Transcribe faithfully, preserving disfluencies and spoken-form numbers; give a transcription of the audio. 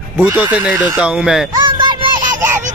भूतों से नहीं डरता हूँ मैं।